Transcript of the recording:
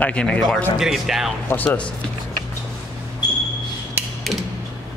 I can't make it water. I'm getting it down. Watch this.